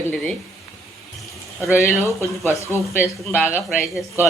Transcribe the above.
ఇది రొయ్యలు కొంచెం పసుపు ఉప్పు వేసుకుని బాగా ఫ్రై చేసుకోవాలి.